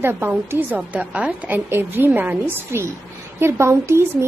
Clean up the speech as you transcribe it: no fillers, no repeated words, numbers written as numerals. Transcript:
The bounties of the earth and every man is free. Here bounties means